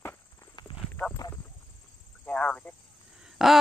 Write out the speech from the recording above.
I can't hardly hear.